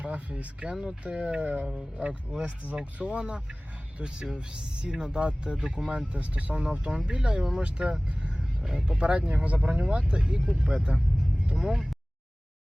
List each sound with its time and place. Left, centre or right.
0.0 s speech: right
1.4 s a sound: right
2.0 s speech: right
6.1 s speech: right
8.0 s vehicle: right
8.6 s speech: right